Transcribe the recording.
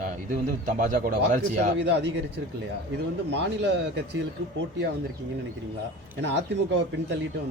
இது வந்து பாஜகவோட வளர்ச்சியா? சதவீதம் அதிகரிச்சிருக்கு இல்லையா? இது வந்து மாநில கட்சிகளுக்கு போட்டியா வந்திருக்கீங்கன்னு நினைக்கிறீங்களா? ஏன்னா அதிமுகவை பின்தள்ளிட்டு.